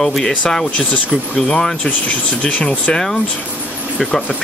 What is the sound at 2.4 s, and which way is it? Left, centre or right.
Speech, left.